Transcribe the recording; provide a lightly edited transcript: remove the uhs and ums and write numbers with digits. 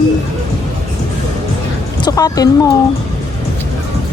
Sukatin mo.